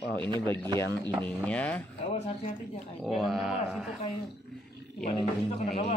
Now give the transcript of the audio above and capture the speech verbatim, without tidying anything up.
Wow, ini bagian ininya. Awas, hati-hati jangan. Wah. Yang mempunyai.